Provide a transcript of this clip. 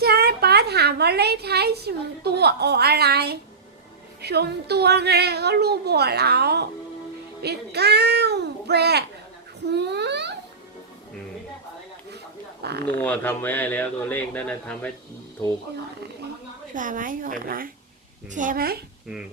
ใช่ป้าถามว่าเลขท้ายสองตัวออกอะไร ชมตัวไงก็รู้บอกแล้วเป็น9 8 0 อืม นัวทำไว้ให้แล้วตัวเลขนั่นนะทำให้ถูก ช่วยไหมช่วยไหม อืม ใช่ไหม อืม